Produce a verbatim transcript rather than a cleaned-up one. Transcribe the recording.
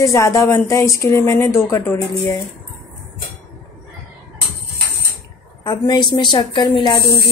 ज़्यादा बनता है, इसके लिए मैंने दो कटोरी लिया है। अब मैं इसमें शक्कर मिला दूंगी।